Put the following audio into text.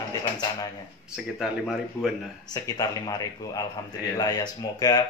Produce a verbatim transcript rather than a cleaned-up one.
Nanti rencananya? Sekitar lima ribuan lah. Sekitar lima ribu, alhamdulillah ya. Semoga.